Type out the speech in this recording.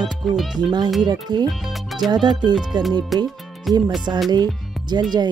आँच को धीमा ही रखें, ज़्यादा तेज करने पे ये मसाले जल जाएंगे।